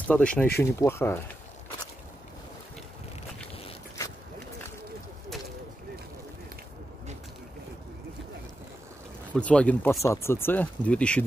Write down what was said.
Достаточно еще неплохая. Volkswagen Passat CC 2002.